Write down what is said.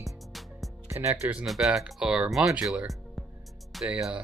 Connectors in the back are modular. They